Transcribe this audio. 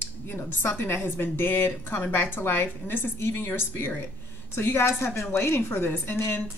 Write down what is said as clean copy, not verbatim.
You know, something that has been dead coming back to life. And this is even your spirit. So you guys have been waiting for this. And then